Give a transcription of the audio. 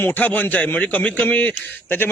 मोठा बंच आहे, म्हणजे कमीत कमी त्याच्यामध्ये.